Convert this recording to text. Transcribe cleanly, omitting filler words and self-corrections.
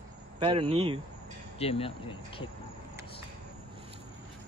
Better than you. Jim Milton's gonna kick my ass.